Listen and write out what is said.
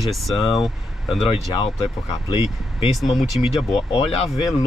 Projeção, Android Auto, Apple CarPlay. Pensa numa multimídia boa. Olha a